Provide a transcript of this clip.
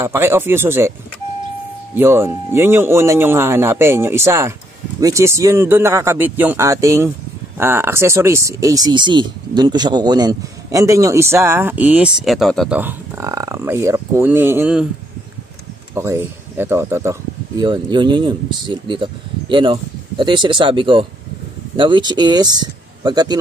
Paki-off yung susi. Yun. Yun yung una nyong hahanapin. Yung isa. Which is yun doon nakakabit yung ating accessories, ACC. Doon ko siya kukunin. And then yung isa is ito. Mahirap kunin. Okay, ito. Yun. Dito. Yan o. Ito yung sinasabi ko. Na which is, pagka